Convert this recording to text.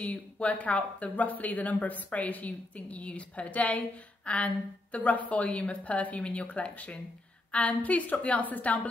Work out roughly the number of sprays you think you use per day and the rough volume of perfume in your collection. And please drop the answers down below.